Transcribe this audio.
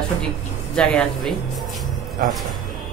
সঠিক জায়গায় আসবে। আচ্ছা।